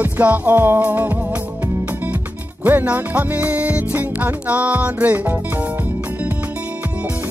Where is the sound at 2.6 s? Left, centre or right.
Right.